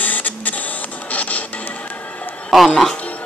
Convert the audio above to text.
Oh no.